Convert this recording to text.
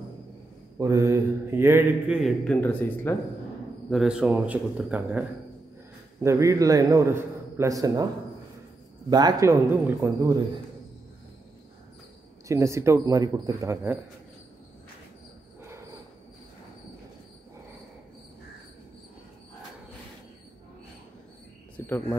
ஒரு 7க்கு 8ன்ற சைஸில் இந்த ரெஸ்ட் ரூம் அமைச்சு கொடுத்துருக்காங்க. இந்த வீட்டில் என்ன ஒரு ப்ளஸ்ஸுன்னா, பேக்கில் வந்து உங்களுக்கு வந்து ஒரு சின்ன சிட் அவுட் மாதிரி கொடுத்துருக்காங்க. சிட் அவுட் மாதிரி.